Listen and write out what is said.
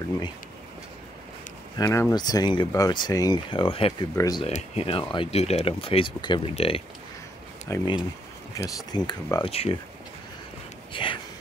Me. And I'm not saying about saying, oh, happy birthday. You know, I do that on Facebook every day. I mean, just think about you. Yeah.